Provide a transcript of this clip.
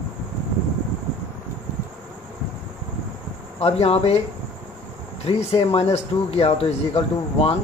अब यहाँ पे 3 से -2 किया तो is equal to 1।